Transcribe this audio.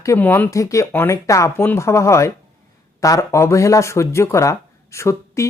মন থেকে অনেকটা আপন ভাবা হয়, তার অবহেলা সহ্য করা সত্যি।